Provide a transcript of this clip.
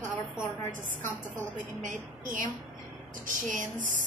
Our foreigner just come to Philippines and made him to change.